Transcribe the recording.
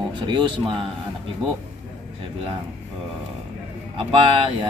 Serius sama anak ibu, saya bilang apa ya.